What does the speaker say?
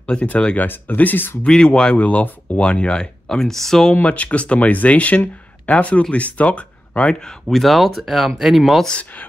Let me tell you guys, this is really why we love One UI. I mean, so much customization, absolutely stock, right? Without any mods.